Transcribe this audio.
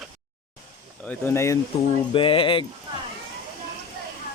So ito na yung tubig.